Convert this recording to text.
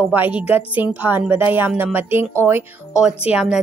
ꯇꯧꯕ, ꯑꯩꯒꯤ ꯒꯠꯁꯤꯡ ꯐꯍꯟꯕꯗ ꯌꯥꯝꯅ ꯃꯇꯦꯡ ꯑꯣꯏ꯫ ꯑꯣꯠꯁ ꯌꯥꯝꯅ।